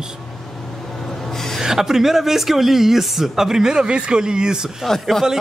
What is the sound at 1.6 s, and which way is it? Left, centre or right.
A woman's voice, centre.